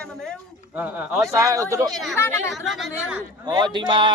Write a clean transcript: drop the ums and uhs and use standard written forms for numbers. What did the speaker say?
အော်စားသူတို့ မိဘနာမည်သူတို့မမေးဘူး။ အော်ဒီမှာ။